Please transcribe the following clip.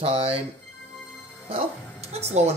Time. Well, that's low enough.